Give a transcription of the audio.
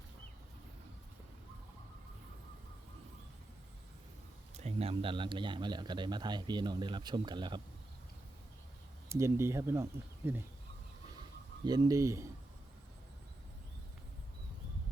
แทงน้ำด้านหลังก็ย้ายมาแล้วก็ได้มาถ่ายให้พี่น้องได้รับชมกันแล้วครับ เย็นดีครับพี่น้องอยู่นี่ เย็นดี